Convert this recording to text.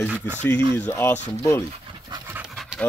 As you can see, he is an awesome bully.